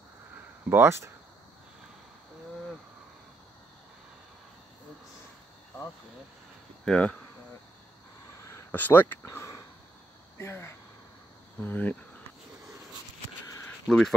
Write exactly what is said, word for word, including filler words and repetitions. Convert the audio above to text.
Embossed? Uh, it's off there. Yeah. But A slick? yeah. All right. Louis.